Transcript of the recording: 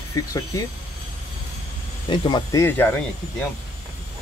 Fixo aqui. Tem uma teia de aranha aqui dentro.